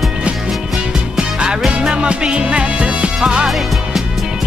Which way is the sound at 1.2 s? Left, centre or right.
Centre.